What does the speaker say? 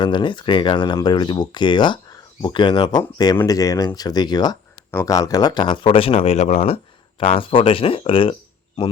ഉടൻ തന്നെ സ്ക്രീനിൽ കാണുന്ന നമ്പറിൽ വിളിച്ച് ബുക്ക് ചെയ്യുക. ബുക്ക് ചെയ്യുന്നതിനൊപ്പം പേയ്മെൻറ്റ് ചെയ്യാനും ശ്രദ്ധിക്കുക. നമുക്ക് ആൾക്കാരുടെ ട്രാൻസ്പോർട്ടേഷൻ അവൈലബിൾ ആണ്. ട്രാൻസ്പോർട്ടേഷന് ഒരു